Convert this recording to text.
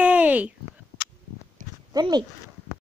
Then me.